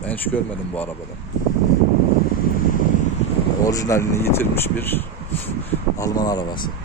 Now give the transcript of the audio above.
Ben hiç görmedim bu arabada. Yani orijinalini yitirmiş bir Alman arabası.